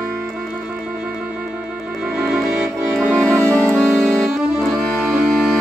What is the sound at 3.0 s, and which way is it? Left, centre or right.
Music, centre.